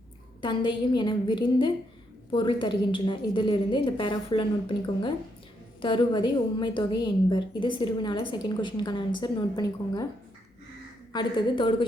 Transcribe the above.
தந்தையும் என விரிந்து பொருள் தருகின்றன. இதிலிருந்து இந்த பேரா ஃபுல்லாக நோட் பண்ணிக்கோங்க. தருவதை உவமைத்தொகை என்பர். இது சிறுவினால செகண்ட் கொஷினுக்கான ஆன்சர் நோட் பண்ணிக்கோங்க. அடுத்தது தேர்ட்.